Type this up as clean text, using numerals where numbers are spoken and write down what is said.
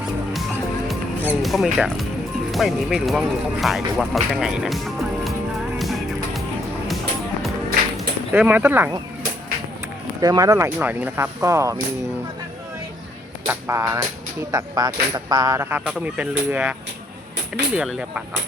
งูก็มีแต่ ไม่รู้ว่างูเขาขายหรือว่าเขาจะไงนะ เดินมาด้านหลังอีกหน่อยหนึงนะครับ ก็มี ตักปลานะที่ตักปลาเกมตักปลานะครับ แล้วก็มีเป็นเรือ อันนี้เรืออะไรเรือปั่นเหรอ